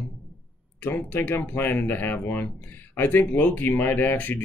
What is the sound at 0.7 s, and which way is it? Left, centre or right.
Speech, left.